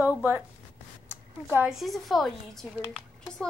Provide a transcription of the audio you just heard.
But guys, he's a fellow YouTuber. Just